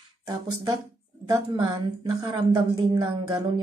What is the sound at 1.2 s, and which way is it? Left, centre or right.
A woman's voice, centre.